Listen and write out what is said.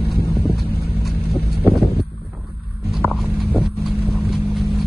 (no speech)